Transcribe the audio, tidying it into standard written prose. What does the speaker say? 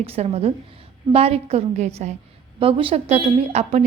मिक्सरमधून बारीक करून घ्यायचं आहे. बघू शकता तुम्ही, आपण.